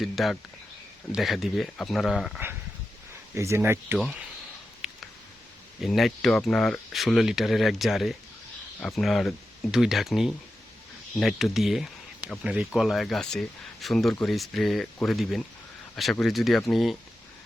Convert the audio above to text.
দাগ দেখা দিবে। আপনারা এই যে নাইট্টো, এই নাইট্টো আপনার 16 লিটারের এক জারে আপনার 2 ঢাকনি নাইট্টো দিয়ে আপনার এই কলায় গাছে সুন্দর করে স্প্রে করে দিবেন। আশা করি যদি আপনি